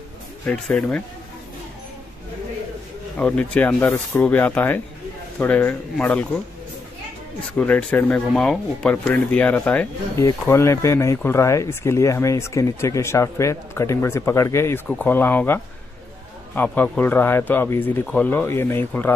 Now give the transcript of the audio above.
Right side में, और नीचे अंदर स्क्रू भी आता है थोड़े मॉडल को। इसको राइट साइड में घुमाओ, ऊपर प्रिंट दिया रहता है। ये खोलने पे नहीं खुल रहा है, इसके लिए हमें इसके नीचे के शाफ्ट पे कटिंग ब्लेड से पकड़ के इसको खोलना होगा। आपका खुल रहा है तो आप इजीली खोल लो, ये नहीं खुल रहा।